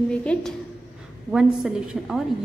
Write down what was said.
We get one solution or.